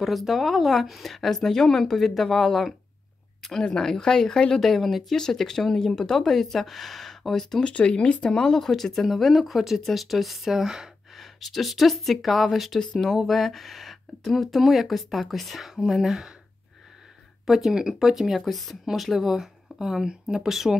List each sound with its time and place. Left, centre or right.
0.0 s speech: centre
3.6 s speech: centre
4.5 s speech: centre
7.6 s speech: left
8.3 s speech: centre
11.1 s speech: centre
12.7 s speech: centre
13.0 s speech: centre
17.5 s speech: centre